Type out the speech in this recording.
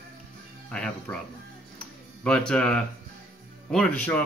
I have a problem. But I wanted to show off.